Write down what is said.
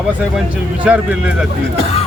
बाबासाहेबांचे विचार पेरले जातील.